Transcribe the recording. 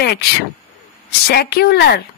Secular.